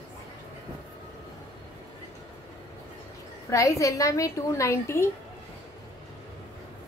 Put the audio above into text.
Price எல்லாமே 290.